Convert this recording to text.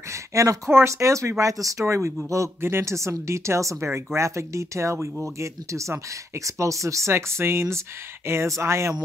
And of course, as we write the story, we will get into some detail, some very graphic detail. We will get into some explosive sex scenes, as I am